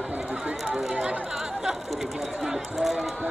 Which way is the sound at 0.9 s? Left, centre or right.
Right.